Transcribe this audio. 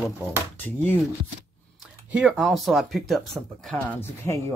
To use. Here also I picked up some pecans. Okay, you